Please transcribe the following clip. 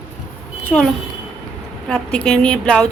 চলো প্রাপ্তিকে নিয়ে ব্লাউজ।